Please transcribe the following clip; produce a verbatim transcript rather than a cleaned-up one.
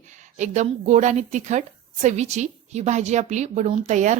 एकदम गोड आणि तिखट चवीची ही भाजी आपली बनवून तयार.